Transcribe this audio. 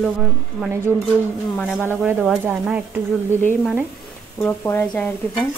মানে জুল টুল মানে ভালো করে দেওয়া যায় না, একটু জুল দিলেই মানে পুরো পড়ে যায় আর কি ফ্রেন্ডস।